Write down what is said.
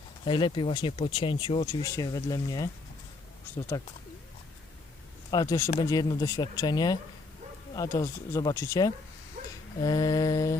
Najlepiej właśnie po cięciu, oczywiście wedle mnie. Już to tak, ale to jeszcze będzie jedno doświadczenie, a to zobaczycie.